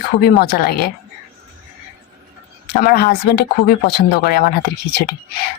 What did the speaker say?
খুবই মজা লাগে। আমার হাজব্যান্ডে খুবই পছন্দ করে আমার হাতের খিচুড়ি।